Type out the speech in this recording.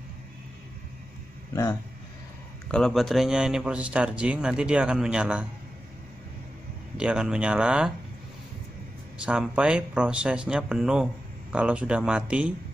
Nah, kalau baterainya ini proses charging, nanti dia akan menyala. Dia akan menyala sampai prosesnya penuh. Kalau sudah mati,